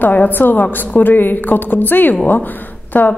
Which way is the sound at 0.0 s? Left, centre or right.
Left.